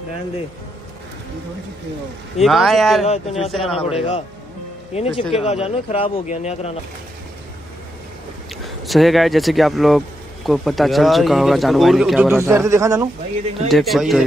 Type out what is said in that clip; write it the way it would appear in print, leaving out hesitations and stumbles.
रहने दे। ये हाँ यार, तो नया कराना पड़ेगा। ये नहीं चिपकेगा जानू, खराब हो गया, नया कराना। सो हे गाइस, जैसे कि आप लोग को पता चल चुका होगा जानू भाई ने क्या बोला था, देखा जानू तो देख सकते हो।